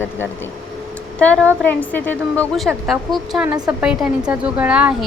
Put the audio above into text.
करते. तर फ्रेंड्स, तिथे तुम्ही बघू शकता, खूप छान असं पैठणीचा जो गळा आहे.